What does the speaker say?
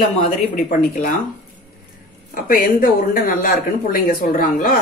மாதிரி இப்படி பண்ணிக்கலாம். அப்ப எந்த உருண்டை நல்லா இருக்குன்னு பிள்ளைங்க சொல்றாங்களோ.